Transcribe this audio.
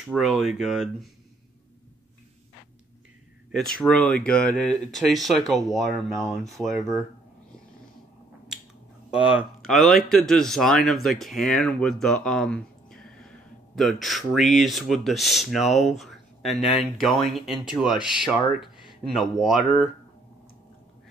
Really good. It's really good. It tastes like a watermelon flavor. I like the design of the can with the trees with the snow and then going into a shark in the water.